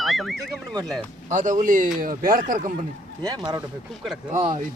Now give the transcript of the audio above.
આ તમે કઈ કંપનીમાં લાવ્યો? હા, તો ઓલી ભેડકર કંપની. હે, મારો તો ભાઈ ખૂબ કડક છે. હા, એ.